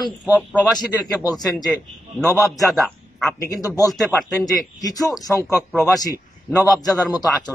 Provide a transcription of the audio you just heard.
প্রবাসীদেরকে বলছেন যে নবাবজাদা, আপনি কিন্তু বলতে পারতেন যে কিছু সংখ্যক প্রবাসী নবাবজাদার মতো আচরণ।